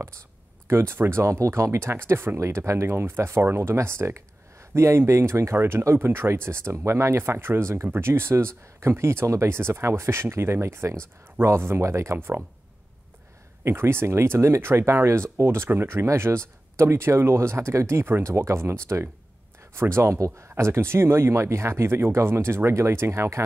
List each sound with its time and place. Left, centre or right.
0.7 s speech: right
1.2 s speech: right
13.7 s speech: right